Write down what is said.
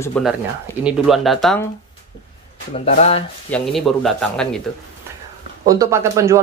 Sebenarnya ini duluan datang, sementara yang ini baru datang kan gitu. Untuk paket penjualan.